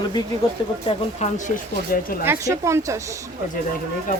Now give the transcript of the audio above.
বিক্রি করতে করতে এখন ফান শেষ পর্যায়ে চলে আসছে। 150। এই যে দেখেন এই।